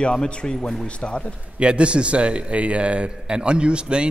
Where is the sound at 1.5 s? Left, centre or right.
Right.